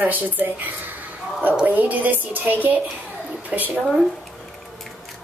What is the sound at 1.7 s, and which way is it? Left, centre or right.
A woman's voice, right.